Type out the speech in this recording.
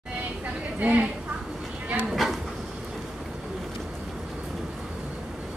Thanks. Have a good day. Yeah.